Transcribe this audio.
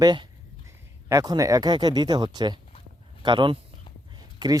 এখন একে একে দিতে হচ্ছে, কারণ।